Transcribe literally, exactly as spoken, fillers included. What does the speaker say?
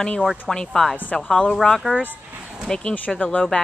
Or twenty-five. So hollow rockers, making sure the low back.